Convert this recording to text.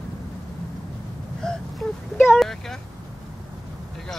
Erica? Here goes.